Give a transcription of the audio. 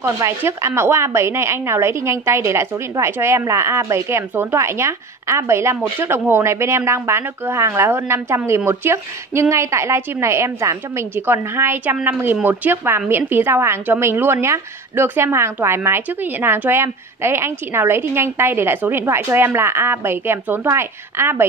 Còn vài chiếc mẫu A7 này anh nào lấy thì nhanh tay để lại số điện thoại cho em là A7 kèm số điện thoại nhá. A7 là một chiếc đồng hồ này bên em đang bán ở cửa hàng là hơn 500.000 một chiếc. Nhưng ngay tại livestream này em giảm cho mình chỉ còn 250.000 một chiếc và miễn phí giao hàng cho mình luôn nhá. Được xem hàng thoải mái trước khi nhận hàng cho em. Đấy, anh chị nào lấy thì nhanh tay để lại số điện thoại cho em là A7 kèm số điện thoại. A7.